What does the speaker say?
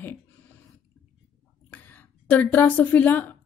तर ड्रासोफिला.